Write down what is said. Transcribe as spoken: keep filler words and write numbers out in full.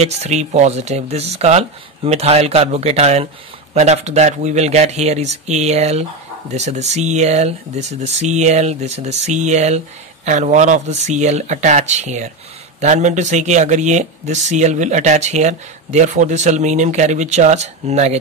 H three positive. This is called methyl carbocation. And after that we will get here is A L, this is the C L, this is the C L, this is the C L, and one of the C L attached here. That meant to say कि अगर ये this C L will attach here, therefore this aluminium carry with charge negative.